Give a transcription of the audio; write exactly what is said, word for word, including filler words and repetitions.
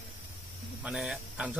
माने आंथ'।